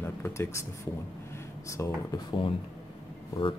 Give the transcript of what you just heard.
That protects the phone. So the phone works.